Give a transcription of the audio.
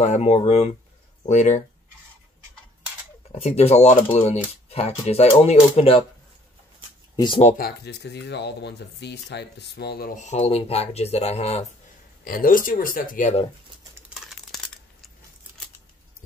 I have more room later. I think there's a lot of blue in these packages. I only opened up these small packages because these are all the ones of these type, the small little Halloween packages that I have. And those two were stuck together.